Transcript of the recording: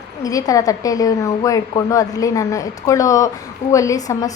ಇದೇ ಥರ ತಟ್ಟೆಯಲ್ಲಿ ನಾನು ಹೂವು ಇಟ್ಕೊಂಡು ಅದರಲ್ಲಿ ನಾನು ಎತ್ಕೊಳ್ಳೋ ಹೂವಲ್ಲಿ.